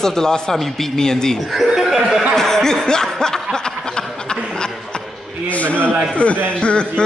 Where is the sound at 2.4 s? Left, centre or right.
Centre.